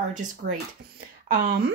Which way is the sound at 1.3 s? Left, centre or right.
Right.